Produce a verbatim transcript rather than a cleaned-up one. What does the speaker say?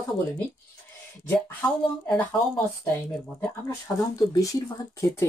কথা বলে নিই যে how long and how much টাইমের মধ্যে আমরা সাধারণত বেশিরভাগ ক্ষেত্রে।